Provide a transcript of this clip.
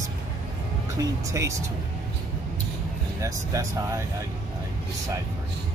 Clean taste to it. And that's how I decipher it.